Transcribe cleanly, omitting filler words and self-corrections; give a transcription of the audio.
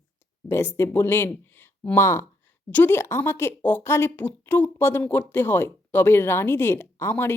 ব্যাসদেব বললেন, মা, যদি আমাকে অকালে পুত্র উৎপাদন করতে হয় তবে রানীদের আমার।